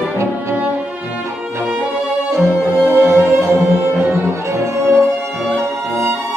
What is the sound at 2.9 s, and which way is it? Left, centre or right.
Music, right.